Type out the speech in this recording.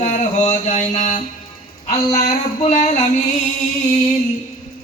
হওয়া যায় না। আল্লাহ রব্বুল আলামিন।